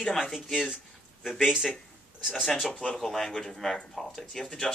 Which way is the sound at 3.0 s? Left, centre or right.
Centre.